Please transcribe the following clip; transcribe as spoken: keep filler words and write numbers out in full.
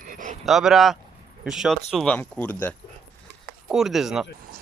Dobra, już się odsuwam, kurde. Kurde zno.